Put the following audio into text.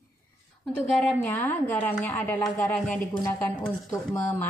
Untuk garamnya adalah garam yang digunakan untuk memasak.